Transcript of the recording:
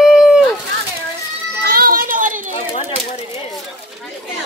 Oh, I know what it is. I wonder what it is.